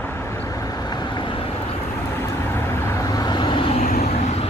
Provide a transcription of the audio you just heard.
(no speech)